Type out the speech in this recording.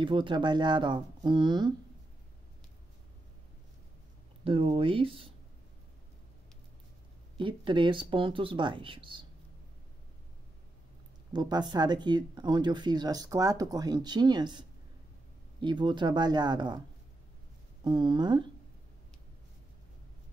E vou trabalhar, ó, 1, 2 e 3 pontos baixos. Vou passar aqui onde eu fiz as 4 correntinhas e vou trabalhar, ó, uma,